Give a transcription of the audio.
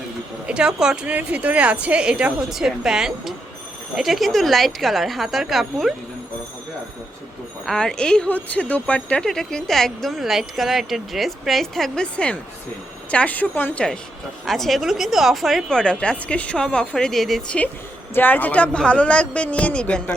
এটাও কটনের ভিতরে আছে। এটা হচ্ছে প্যান্ট, এটা কিন্তু লাইট কালার, হাতার কাপড়। আর এই হচ্ছে দোপাট্টাটা, এটা কিন্তু একদম লাইট কালার একটা ড্রেস। প্রাইস থাকবে সেম 450। আচ্ছা, এগুলো কিন্তু অফারের প্রোডাক্ট, আজকে সব অফারে দিয়ে দিচ্ছি। যার যেটা ভালো লাগবে নিয়ে নেবেন।